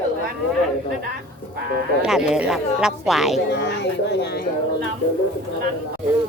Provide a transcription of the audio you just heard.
ลาบเนี่ย ลาบควาย